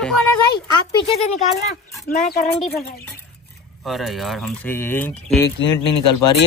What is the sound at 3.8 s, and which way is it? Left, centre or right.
Speech, centre.